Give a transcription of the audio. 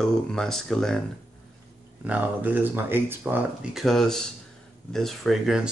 Maskelyne. Now this is my 8th spot because this fragrance